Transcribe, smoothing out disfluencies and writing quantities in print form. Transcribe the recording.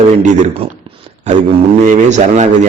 வேண்டியது இருக்கும். அதுக்கு முன்னேவே சரணாகதி.